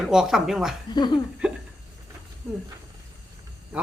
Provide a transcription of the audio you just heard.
ออกซ้ำยังวะ